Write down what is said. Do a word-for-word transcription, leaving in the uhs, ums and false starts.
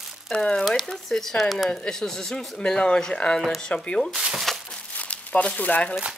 Uh, hoe heet het? Dit zijn, uh, is een seizoensmelange aan uh, champignon. Paddenstoelen eigenlijk.